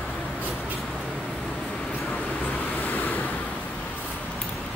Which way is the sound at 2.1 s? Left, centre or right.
Left.